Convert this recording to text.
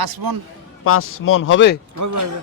5 মণ। 5 মণ হবে? হবে।